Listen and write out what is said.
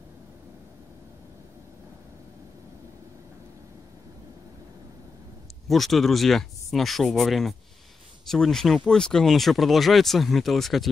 Вот что я, друзья, нашел во время сегодняшнего поиска. Он еще продолжается. Металлоискатель.